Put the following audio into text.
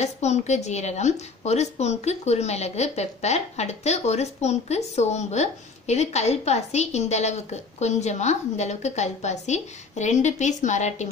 ஸ்பூனுக்கு ஜீரகம், 1 ஸ்பூனுக்கு குருமிளகு பெப்பர், அடுத்து 1 ஸ்பூனுக்கு சோம்பு, இது கல்பாசி இந்த அளவுக்கு கொஞ்சமாக இந்த அளவுக்கு கல்பாசி, 2 பீஸ் மராட்டி.